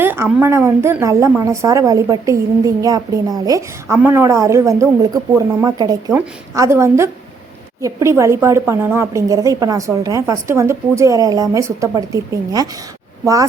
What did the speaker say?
அம்மனை வந்து நல்ல மனசார வழிபட்டு இருந்தீங்க அப்படின்னாலே அம்மனோட அருள் வந்து உங்களுக்கு பூர்ணமாக கிடைக்கும். அது வந்து எப்படி வழிபாடு பண்ணணும் அப்படிங்கிறத இப்போ நான் சொல்கிறேன். ஃபஸ்ட்டு வந்து பூஜை அறை எல்லாமே சுத்தப்படுத்தியிருப்பீங்க.